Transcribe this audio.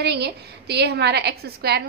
करेंगे तो ये हमारा एक्स स्क्वायर में।